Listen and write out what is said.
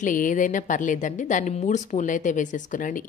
ఏదైనా పర్లేదండి. దాన్ని 3 స్పూన్లు అయితే వేసేసుకున్నాను.